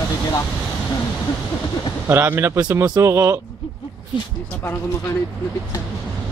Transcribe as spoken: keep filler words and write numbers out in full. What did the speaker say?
Marami na po sumusuko. Isa parang kumakain na pizza.